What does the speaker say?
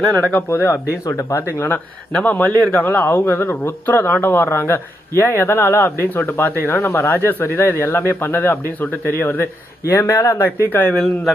என்ன நடக்க போகுது அப்படின்னு சொல்லிட்டு பார்த்தீங்கன்னா, நம்ம மல்லி இருக்காங்களா, அவங்க வந்து ருத்ர தாண்டம் ஆடுறாங்க. ஏன் எதனால அப்படின்னு சொல்லிட்டு பார்த்தீங்கன்னா, நம்ம ராஜேஸ்வரி தான் இது எல்லாமே பண்ணது அப்படின்னு சொல்லிட்டு தெரிய வருது. என் மேல அந்த தீக்காயம் விழுந்த.